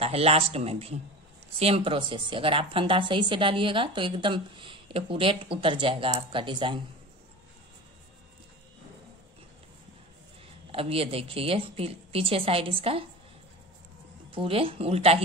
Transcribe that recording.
है लास्ट में भी सेम प्रोसेस से। अगर आप फंदा सही से डालिएगा तो एकदम एक्यूरेट उतर जाएगा आपका डिजाइन। अब ये देखिए, ये पीछे साइड इसका पूरे उल्टा ही।